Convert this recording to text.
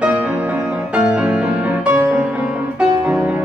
(no speech)